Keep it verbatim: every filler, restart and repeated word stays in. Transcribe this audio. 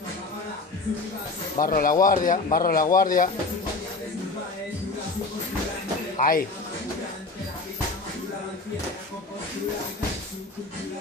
Barro la guardia, barro la guardia. Ahí.